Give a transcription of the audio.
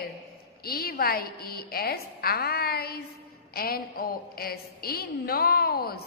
E Y E S, eyes. N O S E, nose.